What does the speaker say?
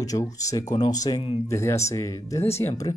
Se conocen desde siempre.